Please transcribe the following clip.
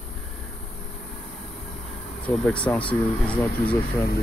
Fallback something is not user-friendly.